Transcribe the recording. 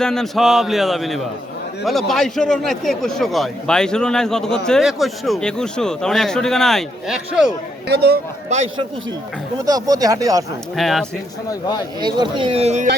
দেন দেন, সব লিয়া যাবে নিবা। বলো 2200 রোজ না 2100 কয়। 2200 নাই, কত করছে? 2100। 2100, তার মানে 100 টাকা নাই। 100 তো 2200 কুচি। তুমি তো প্রতি হাটে আসো। হ্যাঁ, আসি। একবার।